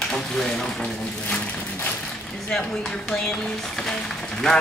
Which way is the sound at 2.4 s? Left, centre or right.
Centre.